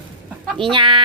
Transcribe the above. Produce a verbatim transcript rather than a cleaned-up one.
อีหยา